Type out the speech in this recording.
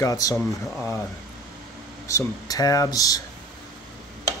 Got some tabs.